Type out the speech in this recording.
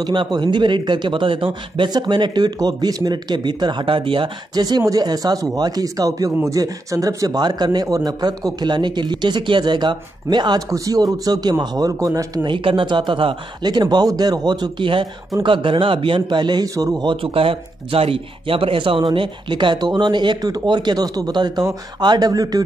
कि मैं आपको हिंदी में रीड करके बता देता हूँ। बेशक मैंने ट्वीट को 20 मिनट के भीतर हटा दिया, जैसे ही मुझे एहसास हुआ कि इसका उपयोग मुझे संदर्भ से बाहर करने और नफरत को खिलाने के लिए कैसे किया जाएगा। मैं आज खुशी और उत्सव के माहौल को नष्ट नहीं करना चाहता था, लेकिन बहुत देर हो चुकी है। उनका घृणा अभियान पहले ही शुरू हो चुका है, जारी। यहाँ पर ऐसा उन्होंने लिखा है। तो उन्होंने एक ट्वीट और किया दोस्तों, बता देता हूँ। RW।